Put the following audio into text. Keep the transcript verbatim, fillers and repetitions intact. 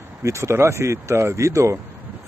Від фотографій та відео.